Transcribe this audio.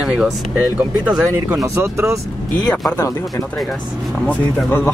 Amigos, el compita se va a venir con nosotros y aparte nos dijo que no trae gas la moto. Sí, también.